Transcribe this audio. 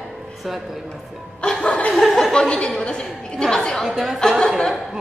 座っております。六本木店に私言ってますよ。言ってますよって。